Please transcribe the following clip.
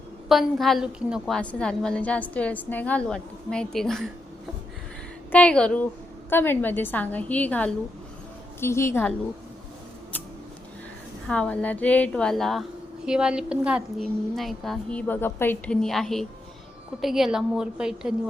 पण घालू की नको असं झालं मला. जास्त वेळेस नाही घालू वाटत, माहिती आहे का? काय करू, कमेंटमध्ये सांगा, ही घालू की ही घालू? हा वाला रेडवाला, ही वाली पण घातली मी, नाही का? ही बघा पैठणी आहे. कुठे गेला मोर पैठणी?